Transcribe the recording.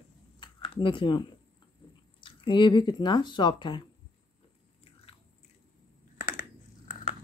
देखिए ये भी कितना सॉफ्ट है।